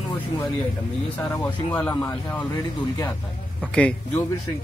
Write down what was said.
Washing वाली item है, ये सारा वॉशिंग वाला माल है, ऑलरेडी धुल के आता है। ओके। जो भी।